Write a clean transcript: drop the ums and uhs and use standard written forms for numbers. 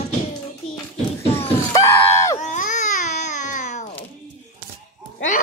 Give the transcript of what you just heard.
2, 3, 4. Wow.